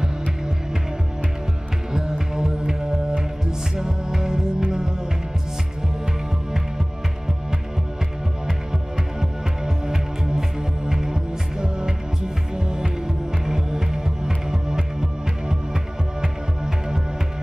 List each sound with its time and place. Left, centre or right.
1.9 s music: right
10.9 s music: right